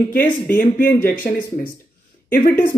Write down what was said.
In case DMPA injection is missed. If it is